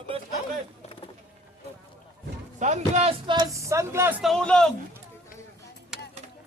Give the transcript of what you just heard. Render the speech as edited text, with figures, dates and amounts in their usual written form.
Sunglass, sunglass nahulog.